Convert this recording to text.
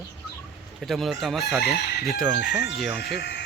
এটা মূলত আমার ছাদে দ্বিতীয় অংশ, যে অংশে।